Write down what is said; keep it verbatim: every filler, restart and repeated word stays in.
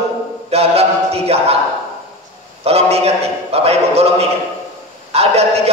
Dalam tiga hal. Tolong diingat nih, Bapak Ibu, tolong diingat. Ada tiga.